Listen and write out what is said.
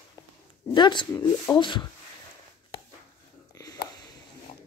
That's movie off.